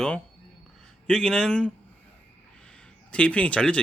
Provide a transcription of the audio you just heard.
여기는 테이핑이 잘려져.